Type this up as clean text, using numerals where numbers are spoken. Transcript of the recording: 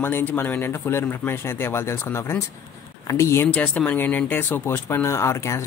సంబంధించి మనం ఏంటంటే ఫుల్ ఇన్ఫర్మేషన్ అయితే ఇవ్వాలి తెలుసుకుందాం ఫ్రెండ్స్. అంటే ఏం చేస్తే మనకి ఏంటంటే so post phone are cancel.